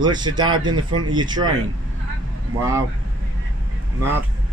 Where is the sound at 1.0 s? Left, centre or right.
Right.